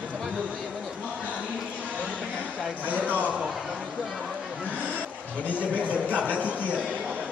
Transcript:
ใครจะตอบ วันนี้จะไม่ขนกลับและขี้เกียจ